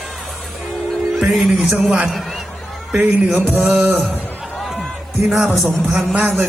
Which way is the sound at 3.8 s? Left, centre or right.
Right.